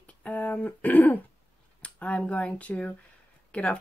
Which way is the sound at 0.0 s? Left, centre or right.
Left.